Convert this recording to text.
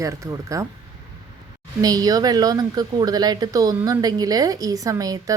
ചേർത്ത് കൊടുക്കാം. നെയ്യോ വെള്ളമോ നിങ്ങൾക്ക് കൂടുതലായിട്ട് തോന്നുന്നുണ്ടെങ്കിൽ ഈ സമയത്ത്.